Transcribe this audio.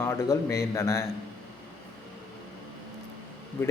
மாடுகள் மேய்ந்தன.